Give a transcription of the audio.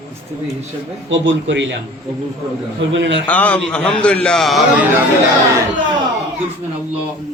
স্ত্রী হিসেবে কবুল করিলাম। কবুল করিলাম। বলেন। আলহামদুলিল্লাহ, আমিন আমিন আমিন। আল্লাহুম্মা।